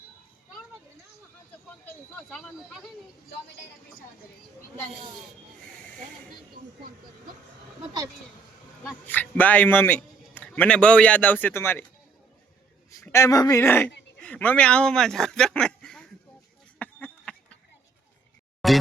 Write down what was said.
3 વાગે ના, હું સાંજે ફોન કરીશ હો, જવાનું થાય ને તો અમે ડાયરેક્ટ વિસાવદર. બાય મમ્મી, મને બહુ યાદ આવશે તમારી. એ મમ્મી નહીં, મમ્મી આવામાં જાવ તમે.